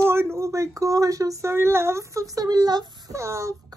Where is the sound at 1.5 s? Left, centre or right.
Right.